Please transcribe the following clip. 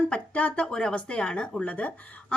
പറ്റാത്ത ഒരവസ്ഥയാണ് ഉള്ളത്.